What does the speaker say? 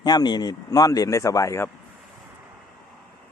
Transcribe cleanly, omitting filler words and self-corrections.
ยามนี้นี่นอนเล่นได้สบายครับ